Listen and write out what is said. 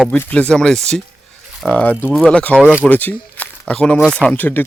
Offbeat প্লেসে আমরা এসেছি। দুপুরবেলা খাওয়া দাওয়া করেছি, এখন আমরা সানসেট।